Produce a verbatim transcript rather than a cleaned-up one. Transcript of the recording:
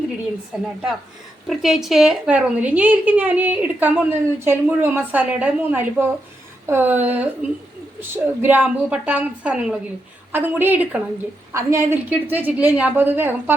Ingredients തന്നെ കേട്ടോ, പ്രത്യേകിച്ച് വേറെ ഒന്നുമില്ല. ഇനി എനിക്ക് ഞാൻ എടുക്കാൻ പോകുന്നതെന്ന് വെച്ചാൽ മുഴുവൻ മസാലയുടെ മൂന്നാല് ഇപ്പോൾ ഗ്രാമ്പു, പട്ട, അങ്ങനത്തെ സാധനങ്ങളൊക്കെ ഇല്ലേ, അതും കൂടി എടുക്കണം എനിക്ക്. അത് ഞാൻ ഇതിലേക്ക് എടുത്ത് വെച്ചിട്ടില്ലേ, ഞാൻ അപ്പോൾ അത് വേഗം.